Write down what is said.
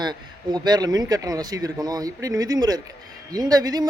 உங்கள் பேரில் மின் கட்டண ரசீது இருக்கணும், இப்படின்னு விதிமுறை இருக்குது. இந்த விதிமுறை.